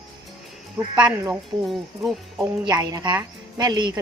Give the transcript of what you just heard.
รูปปั้นหลวงปู่รูปองค์ใหญ่นะคะ แม่ลีก็